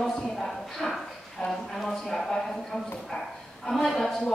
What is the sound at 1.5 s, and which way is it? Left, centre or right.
Speech, centre.